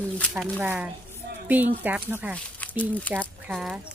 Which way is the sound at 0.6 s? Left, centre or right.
Centre.